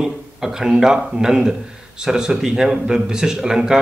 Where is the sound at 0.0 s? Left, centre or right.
Centre.